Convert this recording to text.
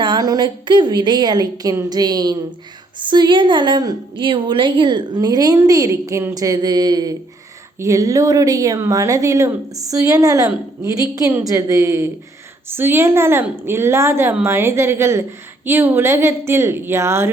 நான் உனக்கு விடை அளிக்கின்றேன். சுயநலம் இவ்வுலகில் நிறைந்து இருக்கின்றது. எல்லோருடைய மனதிலும் சுயநலம் இருக்கின்றது. சுயநலம் இல்லாத மனிதர்கள் இவ்வுலகத்தில் யாரும்.